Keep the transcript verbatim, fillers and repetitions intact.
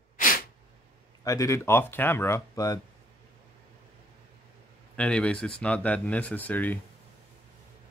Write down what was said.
I did it off camera, but anyways, it's not that necessary.